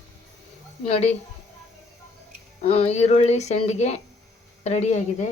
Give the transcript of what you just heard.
ನೋಡಿ, ಈರುಳ್ಳಿ ಸಂಡಿಗೆ ರೆಡಿಯಾಗಿದೆ.